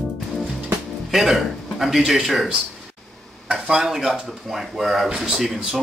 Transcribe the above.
Hey there, I'm DJ Scherz. I finally got to the point where I was receiving so